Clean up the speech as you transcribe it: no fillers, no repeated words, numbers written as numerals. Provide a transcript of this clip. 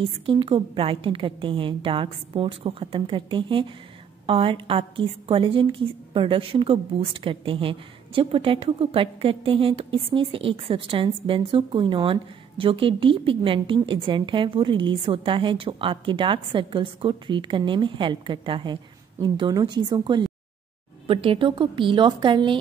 Skin को Brighton करते हैं, डार्क स्पॉट्स को ख़त्म करते हैं और आपकी कोलेजन की प्रोडक्शन को बूस्ट करते हैं। जब पोटैटो को कट करते हैं तो इसमें से एक सब्सटेंस बेंजोक्विनोन जो कि D pigmenting agent है वो रिलीज़ होता है, जो आपके डार्क सर्कल्स को ट्रीट करने में हेल्प करता है। इन दोनों चीज़ों को पोटैटो को पील ऑफ कर लें।